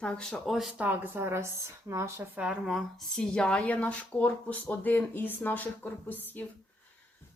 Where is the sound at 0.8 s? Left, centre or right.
Right.